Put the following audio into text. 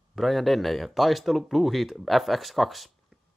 Brian Dennehy, Taistelu, Blue Heat, FX2.